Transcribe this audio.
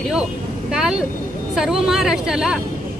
Video काल सर्व महाराष्ट्राला.